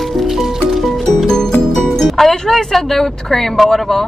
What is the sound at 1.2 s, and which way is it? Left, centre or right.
Music, centre.